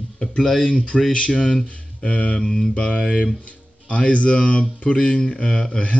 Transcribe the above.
Applying pressure by either putting a